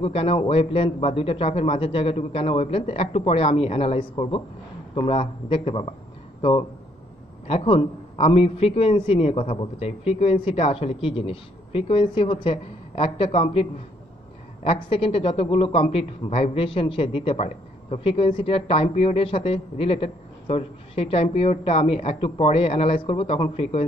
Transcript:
কেন ওয়েভলেন্থ বা দুইটা ট্রাফের মাঝের জায়গাটুকু কেন ওয়েভলেন্থ, একটু পরে আমি অ্যানালাইজ করব, তোমরা দেখতে পাবা। তো এখন আমি ফ্রিকোয়েন্সি নিয়ে কথা বলতে চাই। ফ্রিকোয়েন্সিটা আসলে কি জিনিস? ফ্রিকোয়েন্সি হচ্ছে একটা কমপ্লিট এক সেকেন্ডে যতগুলো কমপ্লিট ভাইব্রেশন সে দিতে পারে। তো ফ্রিকোয়েন্সিটা টাইম পিরিয়ডের সাথে রিলেটেড। তো সেই টাইম পিরিয়ডটা আমি একটু পরে অ্যানালাইজ করব, তখন ফ্রিকোয়েন্সি।